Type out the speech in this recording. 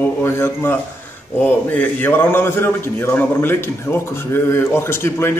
Og ég var ánægður með fyrri hálfleikinn, ég er ánægður bara með leikinn hjá okkur. Okkar skipulag.